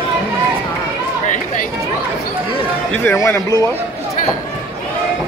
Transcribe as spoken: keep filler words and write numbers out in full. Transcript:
Man, he made the drunk. You said it went and blew up?